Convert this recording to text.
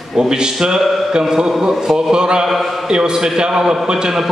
Обичта към фолклора е осветявала пътя на